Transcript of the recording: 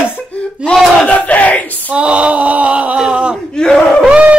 Yes! All of the things! Ah! Yeah!